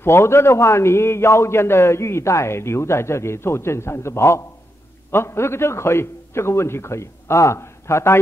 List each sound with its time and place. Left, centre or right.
0.0 s a man's voice: left